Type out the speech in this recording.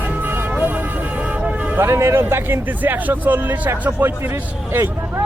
ধরেন এর কিনতেছি 140, 135 এই।